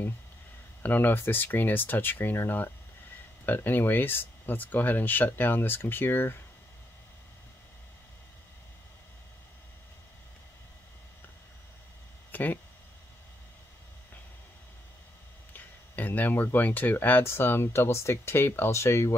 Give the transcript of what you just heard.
I don't know if this screen is touchscreen or not. But anyways, let's go ahead and shut down this computer. Okay. And then we're going to add some double stick tape. I'll show you